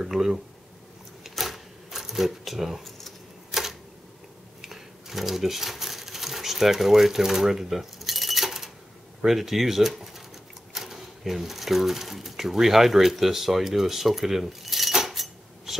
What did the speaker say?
Glue. But now we just stack it away till we're ready to use it. And to rehydrate this, all you do is soak it in.